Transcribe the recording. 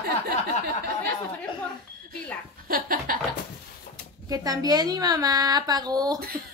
Voy a sufrir por pila. Que también mi mamá pagó.